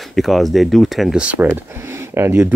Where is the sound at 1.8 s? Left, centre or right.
Right.